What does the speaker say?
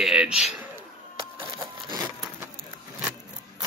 Edge.